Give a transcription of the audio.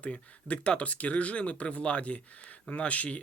Диктаторські режими при владі на нашій.